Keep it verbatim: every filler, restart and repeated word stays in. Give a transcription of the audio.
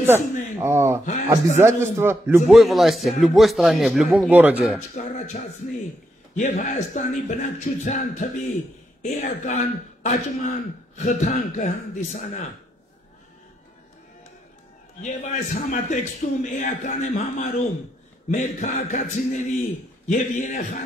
Это а, обязательство любой власти, в любой стране, в любом городе. Եւ Հայաստանի բնակչության թվի էական աճման խթան կհանդիսանա։ Եվ այս համատեքստում էական եմ համարում մեր քաղաքացիների եւ երեխաների։